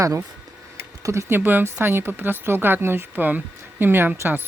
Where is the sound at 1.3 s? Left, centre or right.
Right.